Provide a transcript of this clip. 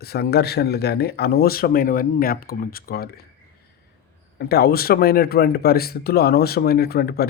సంఘర్షణలు కానీ అనవసరమైనవని జ్ఞాపకం ఉంచుకోవాలి. అంటే అవసరమైనటువంటి పరిస్థితులు, అనవసరమైనటువంటి.